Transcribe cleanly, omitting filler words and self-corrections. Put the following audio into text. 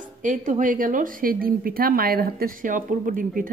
এই তো হয়ে গেল সেই ডিম পিঠা, মায়ের হাতের সে অপূর্ব ডিম পিঠা।